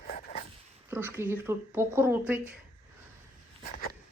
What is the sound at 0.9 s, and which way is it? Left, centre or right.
Speech, centre.